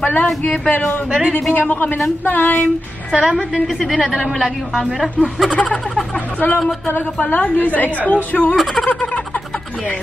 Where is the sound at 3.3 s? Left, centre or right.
Centre.